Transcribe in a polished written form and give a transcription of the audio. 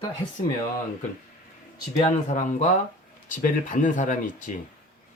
했으면 그 지배하는 사람과 지배를 받는 사람이 있지.